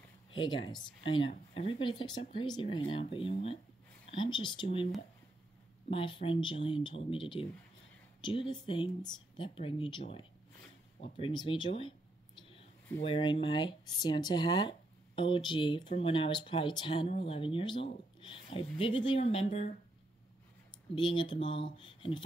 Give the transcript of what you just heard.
Hey guys, I know everybody thinks I'm crazy right now, but you know what? I'm just doing what my friend Jillian told me to do. Do the things that bring you joy. What brings me joy? Wearing my Santa hat, OG, from when I was probably 10 or 11 years old. I vividly remember being at the mall, and if